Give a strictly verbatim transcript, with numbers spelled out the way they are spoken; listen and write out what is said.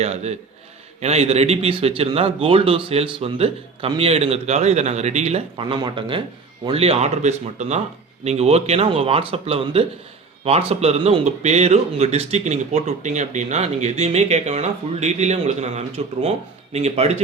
கிடையாது. ஏன்னா இது ரெடி பீஸ் வச்சுருந்தா கோல்டு சேல்ஸ் வந்து கம்மியாயிடுங்கிறதுக்காக இதை நாங்கள் ரெடியில் பண்ண மாட்டோங்க. Only order base மட்டும்தான். நீங்கள் ஓகேனா உங்கள் வாட்ஸ்அப்பில் வந்து வாட்ஸ்அப்பில் இருந்து உங்கள் பேர், உங்கள் டிஸ்ட்ரிக் நீங்கள் போட்டு விட்டீங்க அப்படின்னா நீங்கள் எதுவுமே கேட்க வேணாம். ஃபுல் டீட்டெயிலே உங்களுக்கு நாங்கள் அனுப்பிச்சி விட்ருவோம். நீங்கள் படித்து.